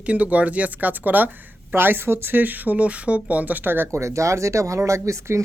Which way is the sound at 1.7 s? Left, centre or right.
Right.